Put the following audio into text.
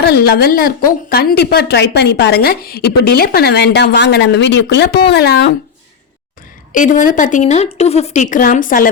லெவலில் இருக்கும். கண்டிப்பாக ட்ரை பண்ணி பாருங்கள். இப்போ டிலே பண்ண வேண்டாம், வாங்க நம்ம வீடியோக்குள்ளே போகலாம். இது வந்து பார்த்தீங்கன்னா 250 கிராம்ஸ் அளவு.